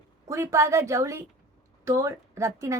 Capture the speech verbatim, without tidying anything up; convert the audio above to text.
குறிப்பாக ஜவுளி, தோல், ரத்தினங்கள்.